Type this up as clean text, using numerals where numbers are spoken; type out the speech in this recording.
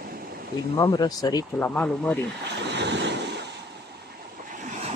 Filmăm răsăritul la malul mării.